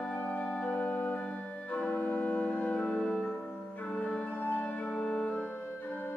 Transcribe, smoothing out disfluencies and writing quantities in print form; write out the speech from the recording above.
(no speech)